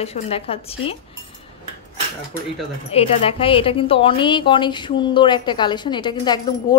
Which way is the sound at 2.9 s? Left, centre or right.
Centre.